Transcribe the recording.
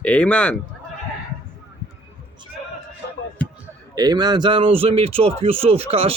Eymen. Eymen'den uzun bir top Yusuf karşı.